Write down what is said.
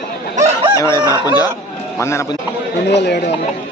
ఏమైనా పుంజ మందైన పుంజ? 2700.